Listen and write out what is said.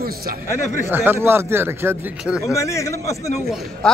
أنا فرشت. الله يرضي عليك هذيك. وما ليه يغلب أصلا هو.